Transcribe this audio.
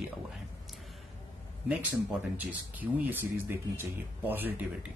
किया हुआ है। नेक्स्ट इंपॉर्टेंट चीज, क्यों ये सीरीज देखनी चाहिए, पॉजिटिविटी।